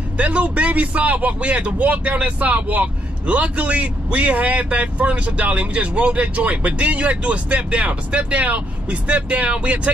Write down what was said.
That little baby sidewalk, we had to walk down that sidewalk. Luckily, we had that furniture dolly and we just rolled that joint. But then you had to do a step down. The step down, we stepped down. We had to take